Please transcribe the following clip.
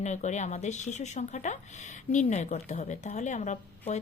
করে আমাদের শিশুর সংখ্যাটা নির্ণয় করতে হবে। তাহলে আমরা